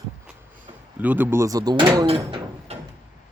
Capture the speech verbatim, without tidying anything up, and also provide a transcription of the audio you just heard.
Люди були задоволені.